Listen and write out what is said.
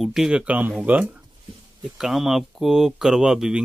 बूटी का काम होगा। ये काम आपको करवा वीविंग।